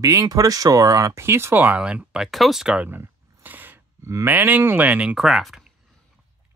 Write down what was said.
Being put ashore on a peaceful island by Coast Guardsmen manning landing craft.